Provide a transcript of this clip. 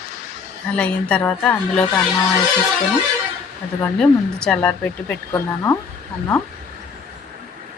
అలా అయిన తర్వాత అందులోకి అన్నం వేసేసుకొని, అదిగోండి ముందు చల్లారి పెట్టుకున్నాను అన్నం.